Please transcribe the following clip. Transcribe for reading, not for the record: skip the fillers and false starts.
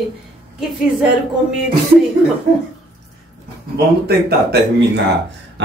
Que fizeram comigo, Senhor. Vamos tentar terminar.